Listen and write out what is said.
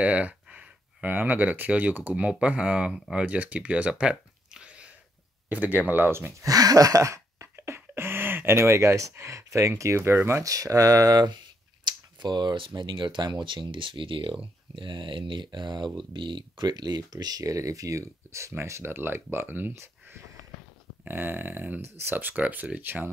Yeah, I'm not gonna kill you, Kukumopa. I'll just keep you as a pet if the game allows me. Anyway, guys, thank you very much for spending your time watching this video. And it would be greatly appreciated if you smash that like button and subscribe to the channel.